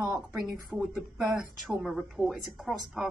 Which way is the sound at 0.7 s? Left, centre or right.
Right.